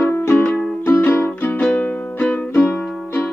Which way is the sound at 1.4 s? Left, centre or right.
Left.